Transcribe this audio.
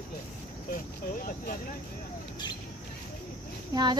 यहाँ।